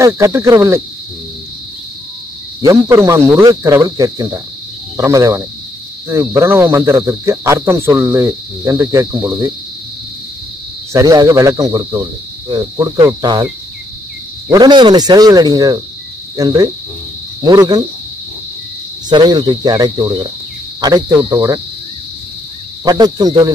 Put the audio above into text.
கற்றுக்கிறவில்லை. எம்பெருமான் முருகக் கடவுள் கேட்கின்றார் பிரம்மதேவனை, பிரணவ மந்திரத்திற்கு அர்த்தம் சொல்லு என்று கேட்கும் பொழுது சரியாக விளக்கம் கொடுக்கவில்லை. கொடுக்க விட்டால் உடனே இவனை சிறையில் அடிங்கள் என்று முருகன் சிறையில் தூக்கி அடைத்து விடுகிறார். அடைத்து விட்டவுடன் படைக்கும் தொழில்.